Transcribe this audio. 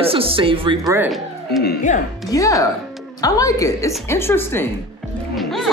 It's a savory bread. Yeah. Yeah. I like it. It's interesting.